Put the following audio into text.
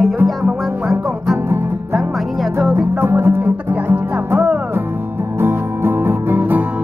Giỏi giang và ngoan ngoãn, còn anh lãng mạn như nhà thơ, biết đâu mà thức dậy tất cả chỉ là mơ.